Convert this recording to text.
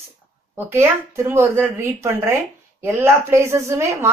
ஓகேயா? திரும்ப ஒரு தடவை ரீட் பண்றேன். எல்லா பிளேசஸுமே.